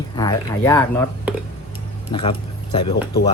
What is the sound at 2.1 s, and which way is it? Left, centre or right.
Speech, centre.